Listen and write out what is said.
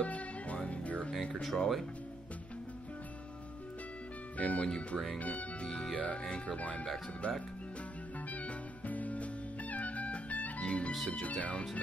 On your anchor trolley, and when you bring the anchor line back to the back, you cinch it down to